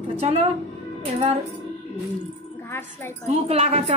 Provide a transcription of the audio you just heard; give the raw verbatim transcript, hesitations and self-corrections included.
তো চলো এবার ঘাড় সেলাই হুক লাগাতে।